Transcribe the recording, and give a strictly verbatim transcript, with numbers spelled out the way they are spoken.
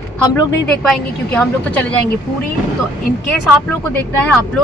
हम लोग नहीं देख पाएंगे क्योंकि हम लोग तो चले जाएंगे पुरी। तो इन केस आप लोगों को देखना है, आप लोग।